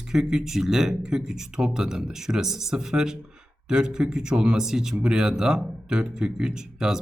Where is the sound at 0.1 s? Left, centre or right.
Centre.